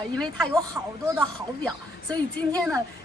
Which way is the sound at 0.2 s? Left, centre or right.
Centre.